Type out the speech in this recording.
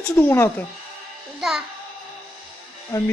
Ца дугӀу ната? Да.